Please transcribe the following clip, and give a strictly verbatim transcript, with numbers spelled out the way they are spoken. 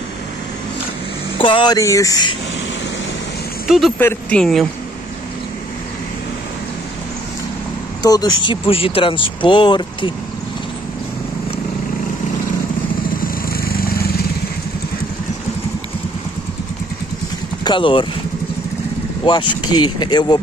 Cores, tudo pertinho. Todos os tipos de transporte. Calor. Eu acho que eu vou